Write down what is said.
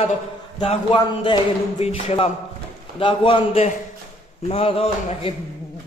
Da quando è che non vincevamo? Da quando è? Madonna che.